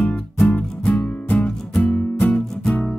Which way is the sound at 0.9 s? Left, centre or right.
Left.